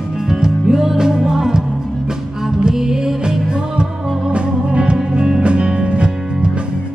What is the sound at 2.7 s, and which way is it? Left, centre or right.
Music, centre.